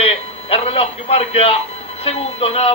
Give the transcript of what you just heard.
El reloj que marca segundos nada.